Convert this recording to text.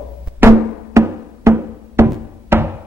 (no speech)